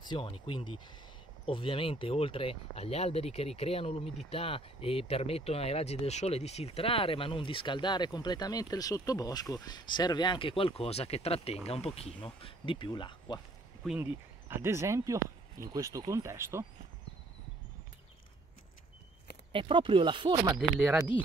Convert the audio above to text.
Quindi ovviamente oltre agli alberi che ricreano l'umidità e permettono ai raggi del sole di filtrare ma non di scaldare completamente il sottobosco, serve anche qualcosa che trattenga un pochino di più l'acqua. Quindi ad esempio in questo contesto è proprio la forma delle radici.